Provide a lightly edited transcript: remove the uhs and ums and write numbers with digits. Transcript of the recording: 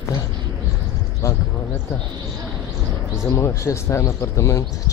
Банка Валета за моя 6-стаен апартамент.